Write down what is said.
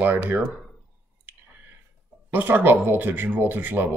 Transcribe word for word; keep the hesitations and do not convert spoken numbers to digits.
Slide here. Let's talk about voltage and voltage level.